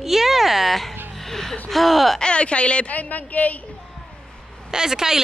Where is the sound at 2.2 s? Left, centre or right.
Left.